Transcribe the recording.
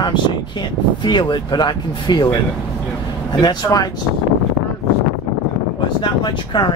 So you can't feel it, but I can feel it. Yeah. And that's why it's, well, it's not much current.